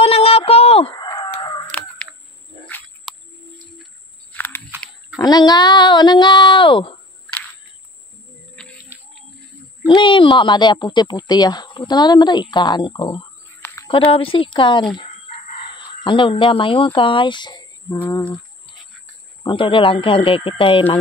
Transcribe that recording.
Nangau ko. Nangau, nangau. Ni mak madai putih-putih ya. Putih ada madai ikan ko. Kada habis ikan. Anda undang mayu guys. Ha. Untuk dia langkah kayak kita.